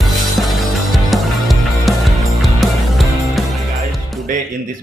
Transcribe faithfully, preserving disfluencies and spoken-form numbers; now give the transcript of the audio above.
Hi guys, today in this